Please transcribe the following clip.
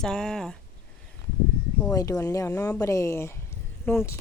จ้า โอ้ย โดนแล้วเนาะ บ่ได้ลงค